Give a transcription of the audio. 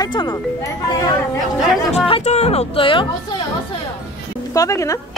8,000원. 8,000원 없어요? 없어요, 없어요. 꽈배기는?